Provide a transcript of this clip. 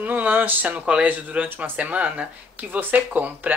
Não lancha no colégio durante uma semana que você compra.